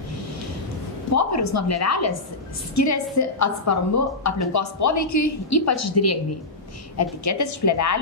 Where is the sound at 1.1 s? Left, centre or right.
Left.